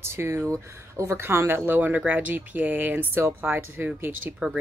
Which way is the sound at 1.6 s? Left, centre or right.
Right.